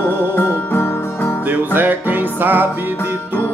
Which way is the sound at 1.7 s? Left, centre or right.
Right.